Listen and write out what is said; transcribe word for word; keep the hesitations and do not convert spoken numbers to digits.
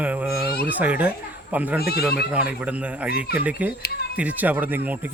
ഒരു സൈഡ് പന്ത്രണ്ട് കിലോമീറ്ററാണ് ഇവിടുന്ന് അഴീക്കലിലേക്ക്, തിരിച്ച് അവിടെ നിന്ന് ഇങ്ങോട്ടേക്ക്.